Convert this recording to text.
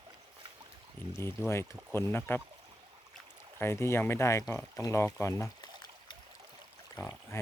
ยินดีด้วยทุกคนนะครับ ใครที่ยังไม่ได้ก็ต้องรอก่อนนะ ก็ให้